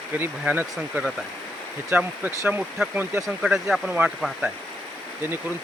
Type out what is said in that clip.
शेतकरी भयानक संकटात आहे. ह्याच्यापेक्षा मोठ्या कोणत्या संकटाची आपण वाट पाहताय, जेणेकरून?